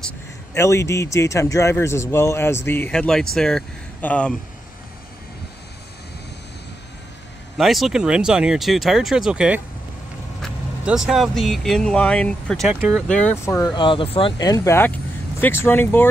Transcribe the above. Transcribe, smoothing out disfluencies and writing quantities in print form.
LED daytime drivers as well as the headlights there. Nice looking rims on here too. Tire tread's okay. Does have the inline protector there for the front and back. Fixed running board.